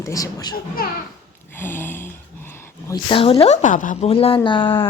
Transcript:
এসে বসো। হ্যাঁ, ওইটা হলো বাবা ভোলানাথ।